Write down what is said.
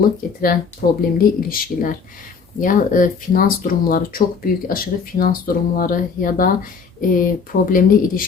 Getiren problemli ilişkiler ya finans durumları, çok büyük aşırı finans durumları ya da problemli ilişkiler.